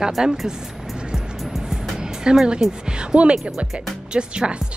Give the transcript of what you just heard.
Got them because some are looking, we'll make it look good. Just trust.